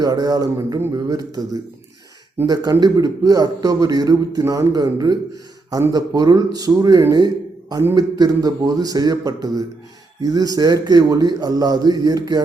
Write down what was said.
அடையாளம் என்றும் விவரித்தது. இந்த கண்டுபிடிப்பு அக்டோபர் 24 அன்று அந்த பொருள் சூரியனை அண்மித்திருந்த போது செய்யப்பட்டது. இது செயற்கை ஒளி அல்லாது இயற்கையான.